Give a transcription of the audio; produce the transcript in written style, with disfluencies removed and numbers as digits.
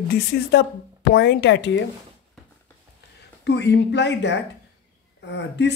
This is the point at A to imply that this